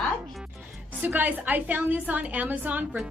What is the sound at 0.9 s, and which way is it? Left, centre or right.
A woman's voice, right.